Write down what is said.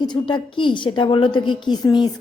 কিছুটা কি সেটা বলো তো কি? কিশমিশ।